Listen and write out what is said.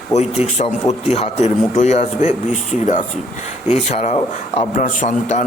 পৈতৃক সম্পত্তি হাতের মুঠোয় আসবে বৃশ্চিক রাশি। এছাড়াও আপনার সন্তান।